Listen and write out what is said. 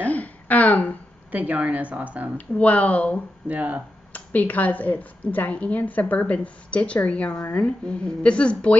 Yeah. The yarn is awesome. Well, yeah. Because it's Diane Suburban Stitcher yarn. Mm-hmm. This is Boy